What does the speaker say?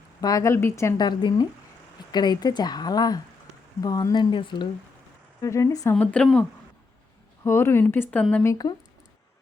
బాగల్ beach అంటారు దీన్ని. ఇక్కడైతే చాలా బాగుందండి అసలు. చూడండి, సముద్రము హోరు వినిపిస్తుందా మీకు?